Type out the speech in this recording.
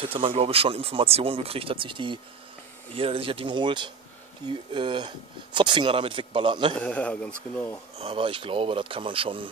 Hätte man, glaube ich, schon Informationen gekriegt, dass sich jeder, der sich das Ding holt, die Fortfinger damit wegballert, ne? Ja, ganz genau. Aber ich glaube, das kann man schon.